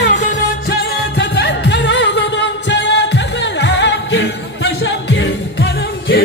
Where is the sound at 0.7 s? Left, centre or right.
Left.